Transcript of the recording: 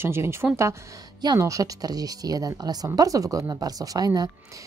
Funta, ja noszę 41, ale są bardzo wygodne, bardzo fajne.